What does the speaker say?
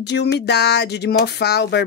De umidade, de mofar o